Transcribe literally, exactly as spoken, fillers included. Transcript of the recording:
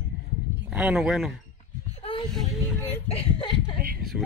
Ah, no, bueno.